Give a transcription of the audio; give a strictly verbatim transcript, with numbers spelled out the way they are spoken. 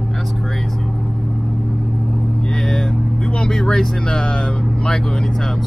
That's crazy. Yeah, we won't be racing uh, Michael anytime.